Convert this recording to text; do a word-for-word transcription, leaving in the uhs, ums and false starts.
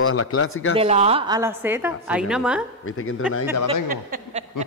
Todas las clásicas. De la A a la Z, ahí nada más. ¿Viste qué entrenadita la tengo?